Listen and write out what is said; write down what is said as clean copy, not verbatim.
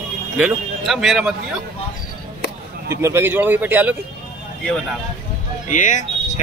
ले लो ना, मेरा मत लियो। कितने रुपए की जोड़ हुई पटियालों की? ये बता, ये।